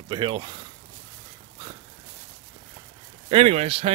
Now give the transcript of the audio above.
The hill. Anyways,